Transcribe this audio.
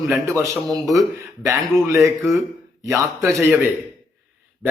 2 വർഷം മുമ്പ് ബാംഗ്ലൂരിലേക്ക് യാത്ര ചെയ്യവേ.